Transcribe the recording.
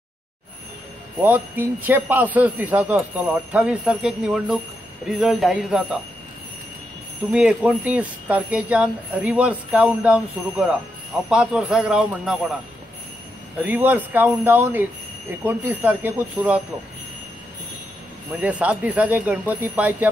हो 365 दिसाचो आसतलो. 28 तारखेक निवडणूक रिजल्ट जाहीर जाता. तुमी 29 तारखेच्यान reverse count down सुरू करा. हांव 5 वर्साक राव म्हणना कोणाक. Reverse count down 29 तारखेकूच सुरू जातलो. म्हणजे 7 दिसाचे गणपती पायच्या.